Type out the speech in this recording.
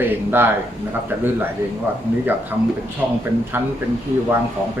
เองได้นะครับ จะลื่นไหลเองว่าตรงนี้อยากทำเป็นช่องเป็นชั้นเป็นที่วางของ